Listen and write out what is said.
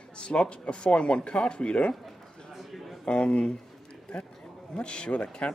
Slot, a 4-in-1 card reader. I'm not sure that card